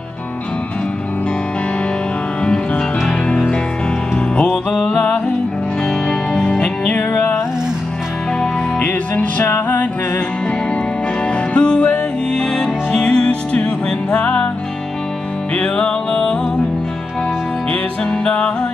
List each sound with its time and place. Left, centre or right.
6.0 s music: centre
8.7 s music: left
11.5 s music: left
15.5 s music: left
18.2 s music: centre